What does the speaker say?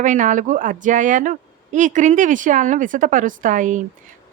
24 అధ్యాయాలు ఈ క్రింది విషయాలను విశదపరుస్తాయి.